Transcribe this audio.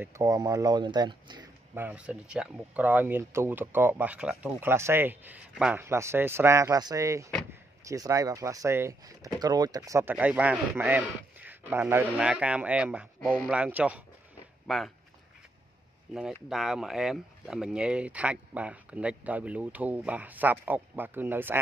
កមកលយមែនតើបាទម៉ាស៊ីនត្រជាក់មុខក្រោយមានទូតកកបាទទូក្លាសេបាទក្លាសេស្រាក្លាសេជាស្រ័យបាទក្លាសេទឹកក្រូចទឹកសុទ្ធទឹកអីបានមកអែមបាទនៅដំណើរការមកអែមបាទបូមឡើងចុះបាទហ្នឹងហើយដើមមកអែមតែមញេថាច់បាទកនិចដោយ Bluetooth បាទសាប់អុកបាទគឺនៅស្អាត។